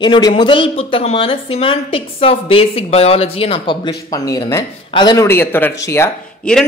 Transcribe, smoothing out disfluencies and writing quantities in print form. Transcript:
என்னுடைய முதல் புத்தகமான semantics of basic பயாலஜியை நான் பப்ளிஷ் பண்ணியிருந்தேன். அதனுடைய தொடர்ச்சியா